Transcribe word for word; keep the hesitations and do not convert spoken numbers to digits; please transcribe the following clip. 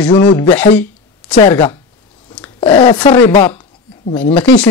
الجنود بحي تارغا في الرباط، يعني ما كاينش.